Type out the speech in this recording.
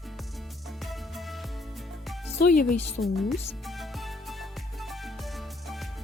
Соєвий соус.